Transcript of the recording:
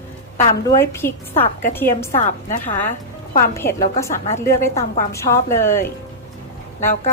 ตามด้วยพริกสับกระเทียมสับนะคะ ความเผ็ดเราก็สามารถเลือกได้ตามความชอบเลย แล้วก็